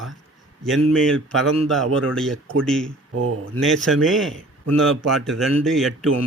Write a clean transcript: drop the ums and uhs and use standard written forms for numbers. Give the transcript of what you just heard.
என்மேல் பறந்த அவருடைய கொடி ஓ நேசமே. உன்னத பாட்டு 2:8-9.